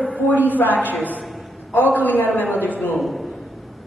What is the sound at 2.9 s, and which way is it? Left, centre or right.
Speech, centre.